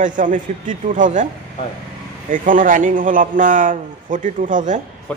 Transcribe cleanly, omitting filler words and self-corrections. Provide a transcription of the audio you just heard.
পাইছোঁ আমি 52,000। এইখনৰ ৰানিং হ'ল আপোনাৰ 42,000।